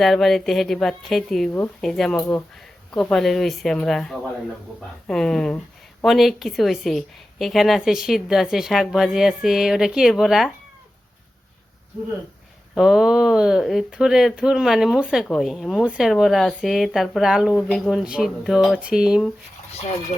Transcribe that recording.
যার বাড়িতে হেঁটে ভাত খাইতে হইব। এই যে আমাগো কপালে রয়েছে আমরা। অনেক কিছু হয়েছে এখানে, আছে সিদ্ধ আছে, শাক ভাজি আছে। ওটা কি এর বড়া? ও থুরের থুর মানে মুছে কই, মুছের বড়া আছে, তারপরে আলু বেগুন সিদ্ধ, ছিম।